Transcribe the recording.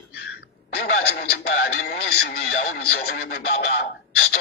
Nígbà tí mo ti padà dé ní ìsinmi, ìyàwó mi sọ fún mi pé, "Bàbá, stop."